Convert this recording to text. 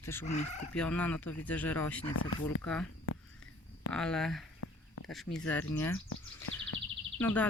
Też u nich kupiona, no to widzę, że rośnie cebulka, ale też mizernie. No dalej.